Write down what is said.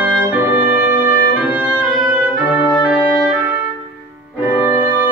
(no speech)